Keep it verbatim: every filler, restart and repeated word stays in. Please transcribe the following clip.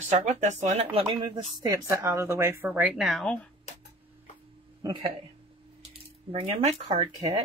Start with this one. Let me move the stamp set out of the way for right now. Okay. Bring in my card kit.